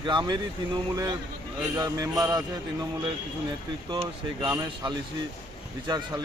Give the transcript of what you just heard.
গ্রামেরই তৃণমূলের যারা মেম্বার আছে, তৃণমূলের কিছু নেতৃত্ব সেই গ্রামের সালিশি বিচার।